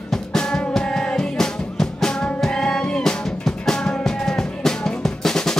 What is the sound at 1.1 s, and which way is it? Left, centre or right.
Music, centre.